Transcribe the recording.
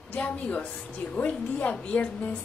Ya amigos, llegó el día viernes.